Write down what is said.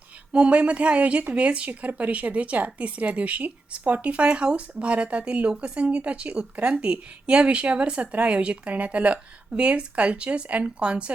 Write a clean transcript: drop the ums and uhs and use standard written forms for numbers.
मुंबईमध्ये आयोजित वेव्ज शिखर परिषदेच्या तिसऱ्या दिवशी स्पॉटीफाय हाऊस, भारतातील लोकसंगीताची उत्क्रांती या विषयावर सत्र आयोजित करण्यात आलं. Waves cultures and concert.